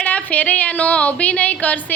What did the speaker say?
ફેરૈયાનો અભિનય કરશે.